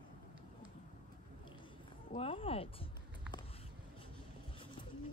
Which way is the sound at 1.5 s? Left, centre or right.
Left.